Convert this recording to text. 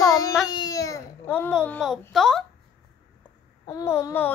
엄마. 엄마, 엄마 없다? 엄마, 엄마.